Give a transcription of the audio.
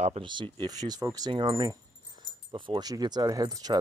Stop and just see if she's focusing on me before she gets out ahead. Let's try.